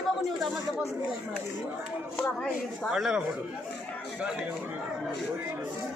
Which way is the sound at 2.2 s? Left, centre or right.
Centre.